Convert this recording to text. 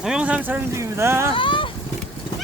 동영상 촬영 중입니다.